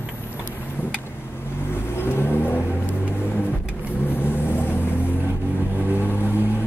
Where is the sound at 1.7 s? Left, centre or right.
Left.